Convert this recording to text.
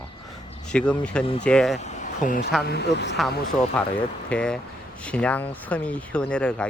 지금 현재 풍산읍 사무소 바로 옆에 신양 서미 현해를 가.